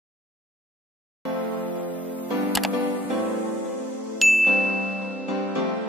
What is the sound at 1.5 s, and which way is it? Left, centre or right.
Music, left.